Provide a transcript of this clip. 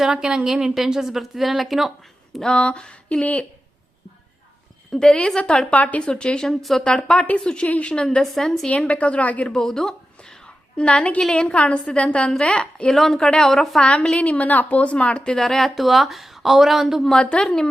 ಜನಕ್ಕೆ ನಂಗೆ ಏನು ಇಂಟೆನ್ಷನ್ಸ್ ಬರ್ತಿದೆ, ಲೈಕ್ ಇಲ್ಲಿ there is a third party situation. So third party situation in the sense ಏನು ಬೇಕಾದರೂ ಆಗಿರ್ಬೋದು. ನನಗಿಲ್ಲಿ ಏನು ಕಾಣಿಸ್ತಿದೆ ಅಂತ ಅಂದರೆ, ಎಲ್ಲೋ ಒಂದು ಕಡೆ ಅವರ ಫ್ಯಾಮಿಲಿ ನಿಮ್ಮನ್ನು ಅಪೋಸ್ ಮಾಡ್ತಿದ್ದಾರೆ ಅಥವಾ ಅವರ ಒಂದು ಮದರ್ ನಿಮ್ಮ.